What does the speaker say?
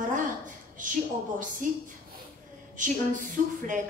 Și obosit și în suflet.